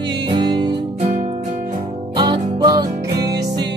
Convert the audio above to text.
At paggising.